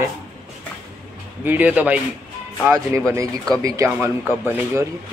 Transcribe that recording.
Video तो भाई आज नहीं बनेगी, कभी क्या मालूम कब बनेगी। और ये।